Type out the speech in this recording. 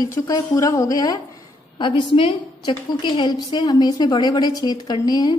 चुका है, पूरा हो गया है। अब इसमें चाकू के हेल्प से हमें इसमें बड़े बड़े छेद करने हैं।